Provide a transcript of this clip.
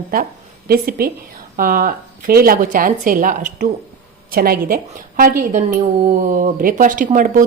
Recipe fail ಆಗೋ ಚಾನ್ಸೇ ಇಲ್ಲ, ಅಷ್ಟು ಚೆನ್ನಾಗಿದೆ. ಹಾಗೆ ಇದನ್ನು ನೀವು ಬ್ರೇಕ್ಫಾಸ್ಟಿಗೆ ಮಾಡ್ಬೋದು.